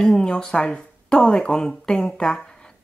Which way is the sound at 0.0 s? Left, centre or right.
Centre.